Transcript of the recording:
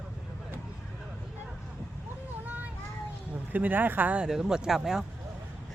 ขึ้นไม่ได้ค่ะ เดี๋ยวตำรวจจับไม่เอา